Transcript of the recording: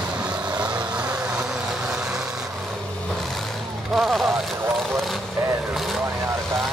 Austin Walworth is running out of time.